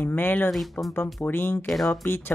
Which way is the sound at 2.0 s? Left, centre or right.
Left.